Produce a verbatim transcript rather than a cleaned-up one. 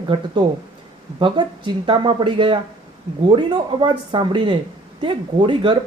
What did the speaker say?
ઘટતો. ભગત ચિંતામાં પડી ગયા. ઘોડીનો અવાજ સાંભળીને તે ઘોડીઘર.